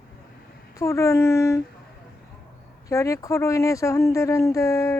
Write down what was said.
푸른 별이 코로 인해서 흔들흔들.